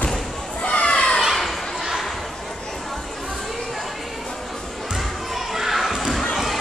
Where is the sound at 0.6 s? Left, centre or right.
Left.